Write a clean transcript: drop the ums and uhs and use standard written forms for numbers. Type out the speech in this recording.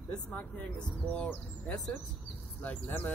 This Makheng is more acid, like lemon.